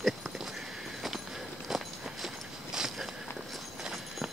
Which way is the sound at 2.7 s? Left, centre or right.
Centre.